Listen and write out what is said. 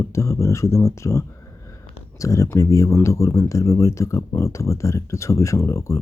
করতে হবে না, শুধুমাত্র যার আপনি বিয়ে বন্ধ করবেন তার ব্যবহৃত কাপড় অথবা তার একটা ছবি সংগ্রহ করবেন।